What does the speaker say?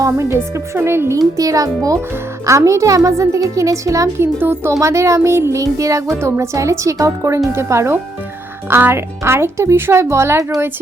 আমি ডেসক্রিপশনে লিঙ্ক দিয়ে রাখবো। আমি এটা অ্যামাজন থেকে কিনেছিলাম, কিন্তু তোমাদের আমি লিঙ্ক দিয়ে রাখবো, তোমরা চাইলে চেক আউট করে নিতে পারো। আর আরেকটা বিষয় বলার রয়েছে।